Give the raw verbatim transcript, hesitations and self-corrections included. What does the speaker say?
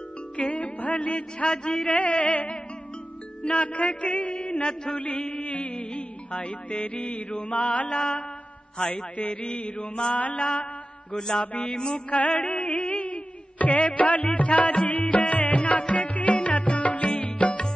के भली छाजी रे नाक की नथुली, हाय तेरी रुमाला, हाय तेरी रुमाला गुलाबी मुखड़ी, के भली छाजी रे नाक की नथुली।